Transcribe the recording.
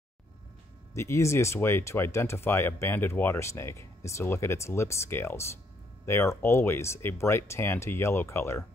The easiest way to identify a banded watersnake is to look at its lip scales. They are always a bright tan to yellow color.